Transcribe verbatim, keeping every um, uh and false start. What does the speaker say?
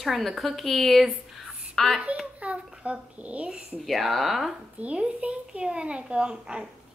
Turn the cookies. Speaking I, of cookies. Yeah? Do you think you wanna go on